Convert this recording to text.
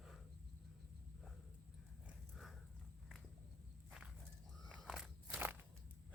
(no speech)